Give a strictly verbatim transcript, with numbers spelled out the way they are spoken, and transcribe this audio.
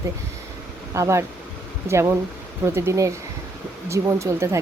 আবার যেমন প্রতিদিনের জীবন চলতে থাকে।